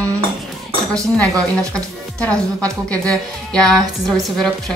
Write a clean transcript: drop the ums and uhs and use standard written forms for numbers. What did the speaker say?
czegoś innego. I na przykład teraz w wypadku, kiedy ja chcę zrobić sobie rok.